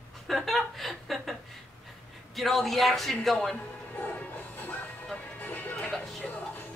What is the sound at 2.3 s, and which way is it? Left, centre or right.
Speech, centre.